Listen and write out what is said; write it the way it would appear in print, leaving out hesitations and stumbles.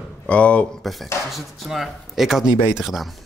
Oh, perfect. Dus het, zeg maar... Ik had niet beter gedaan.